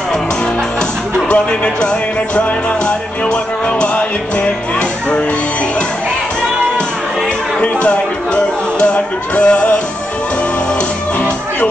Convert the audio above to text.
You're running and trying and trying to hide, and you're wondering why you can't get free. It's like a curse, it's like a drug. You